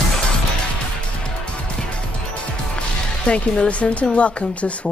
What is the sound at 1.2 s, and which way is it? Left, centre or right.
Music, left.